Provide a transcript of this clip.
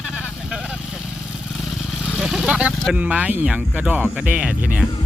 เป็นไม้อหย่างกระดอกกระแด่ทีเนี่ย